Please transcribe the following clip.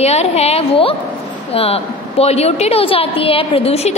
Air है वो polluted हो जाती है, प्रदूषित।